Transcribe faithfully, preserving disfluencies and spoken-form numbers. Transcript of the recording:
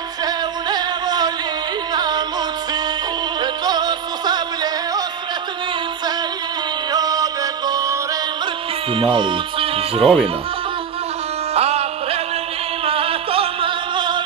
U mali Žrovina.